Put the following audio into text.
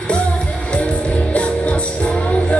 'Cause it makes me that much stronger.